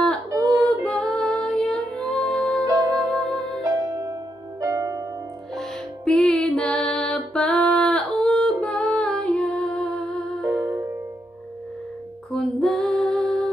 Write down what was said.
Pinapaubaya ko na.